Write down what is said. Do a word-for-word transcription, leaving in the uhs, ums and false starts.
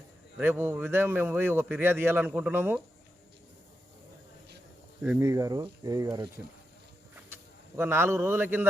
రేపు ఉదయం మేము పోయి ఒక ఫిర్యాదు ఇవ్వాలనుకుంటున్నాము. ఎంఈ గారు, ఏఈ గారు వచ్చింది. ఒక నాలుగు రోజుల కింద.